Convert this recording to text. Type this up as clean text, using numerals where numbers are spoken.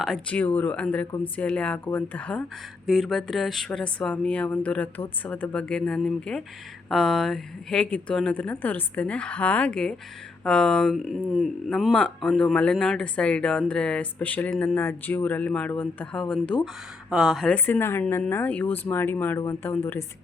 ಅಜ್ಜಿ ಊರು ಅಂದರೆ ಕುಂಸಿಯಲ್ಲಿ ಆಗುವಂತಹ ವೀರಭದ್ರೇಶ್ವರ ಸ್ವಾಮಿಯ ಒಂದು ರಥೋತ್ಸವದ ಬಗ್ಗೆ ನಾನು ನಿಮಗೆ ಹೇಗಿತ್ತು ಅನ್ನೋದನ್ನು ತೋರಿಸ್ತೇನೆ. ಹಾಗೆ ನಮ್ಮ ಒಂದು ಮಲೆನಾಡು ಸೈಡ್ ಅಂದರೆ ಎಸ್ಪೆಷಲಿ ನನ್ನ ಅಜ್ಜಿ ಊರಲ್ಲಿ ಮಾಡುವಂತಹ ಒಂದು ಹಲಸಿನ ಹಣ್ಣನ್ನು ಯೂಸ್ ಮಾಡಿ ಮಾಡುವಂಥ ಒಂದು ರೆಸಿಪಿ.